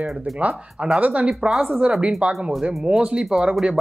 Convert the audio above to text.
எடுத்துக்கலாம். அண்ட் அதை தாண்டி ப்ராசஸர் அப்படின்னு பார்க்கும்போது மோஸ்ட்லி இப்போ வரக்கூடிய